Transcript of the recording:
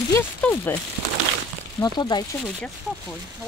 200. No to dajcie ludzie spokój.